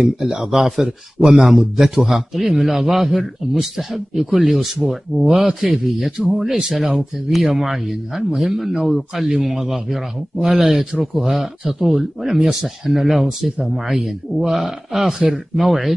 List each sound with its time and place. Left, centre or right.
0.0 s a man's voice: centre